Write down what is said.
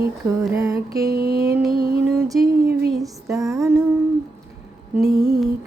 కొరకే నేను జీవిస్తాను. నీ.